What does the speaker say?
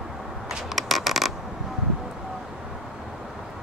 (no speech)